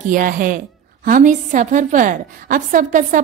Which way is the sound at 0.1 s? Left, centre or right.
Right.